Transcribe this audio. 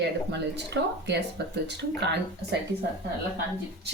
அடுப்பு மேலே வச்சுட்டோம். கேஸ் பற்ற வச்சுட்டோம். சட்டி நல்லா காஞ்சிடுச்சு.